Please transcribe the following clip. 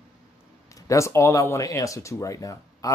That's all I want to answer to right now. I